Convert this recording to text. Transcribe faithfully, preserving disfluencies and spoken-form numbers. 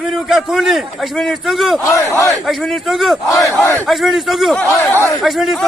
अश्विनी का खूनी अश्विनी संघ, अश्विनी संघ, अश्विनी संघ, अश्विनी।